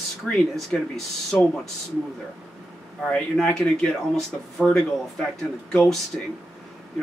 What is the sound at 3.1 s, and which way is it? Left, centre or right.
Speech, centre.